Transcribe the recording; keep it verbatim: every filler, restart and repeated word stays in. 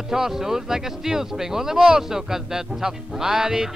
Torsos like a steel spring, only more so 'cause they're tough, mighty.